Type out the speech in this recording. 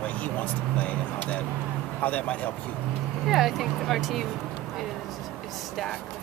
Way he wants to play and how that might help you. Yeah, I think our team is stacked.